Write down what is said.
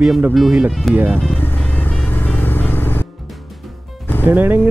BMW ही लगती है।